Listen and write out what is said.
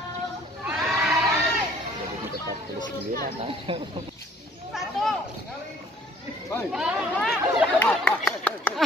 Jadi 49 nah.